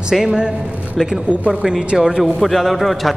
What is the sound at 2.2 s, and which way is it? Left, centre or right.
Speech, centre.